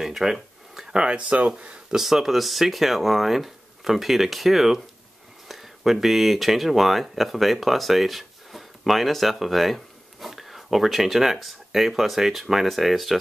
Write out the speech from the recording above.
Change, right? Alright, so the slope of the secant line from P to Q would be change in y, f of a plus h, minus f of a, over change in x. A plus h minus a is just